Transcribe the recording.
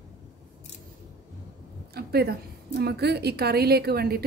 അപ്പോൾ ഇതാ നമുക്ക് ഈ കറിയിലേക്ക് വേണ്ടിയിട്ട്.